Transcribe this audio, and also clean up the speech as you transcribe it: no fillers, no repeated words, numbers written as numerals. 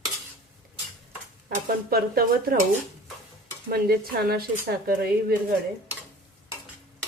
आपण परतवत राहू, म्हणजे छान अशी साखरही विरघळेल.